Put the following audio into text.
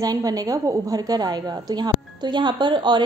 Design बनेगा वो उभर कर आएगा। तो यहाँ पर ऑरेंज।